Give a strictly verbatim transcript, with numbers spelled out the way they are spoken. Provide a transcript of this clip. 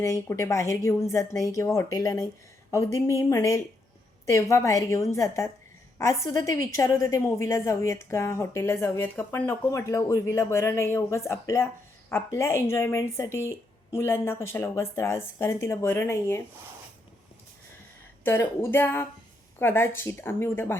नाही, कुठे बाहेर घेऊन जात नाही किंवा हॉटेलला नाही. अगदी मी म्हणेल तेव्हा बाहेर घेऊन जातात. आजसुद्धा ते विचारत होते, मूवीला जाऊयात का, हॉटेलला जाऊयात का, पण नको म्हटलं, उर्वीला बरं नाही आहे, उगाच आपल्या आपल्या एन्जॉयमेंटसाठी मुलांना कशाला उगाच त्रास, कारण तिला बरं नाही आहे. तर उद्या कदाचित आम्ही उद्या बाहेर.